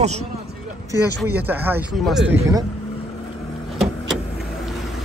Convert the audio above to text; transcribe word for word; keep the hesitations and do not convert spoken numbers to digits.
فيها شوية تاع هاي، شوية mastic هنا.